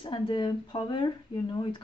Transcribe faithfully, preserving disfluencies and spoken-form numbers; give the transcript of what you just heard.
And the power, you know, it.